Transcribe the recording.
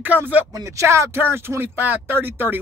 Comes up when the child turns 25, 30, 31.